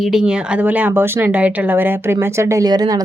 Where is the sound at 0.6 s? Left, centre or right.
Right.